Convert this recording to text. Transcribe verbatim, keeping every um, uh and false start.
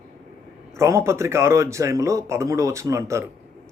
రోమపత్రిక ఆరో అధ్యాయంలో పదమూడో వచనంలో అంటారు.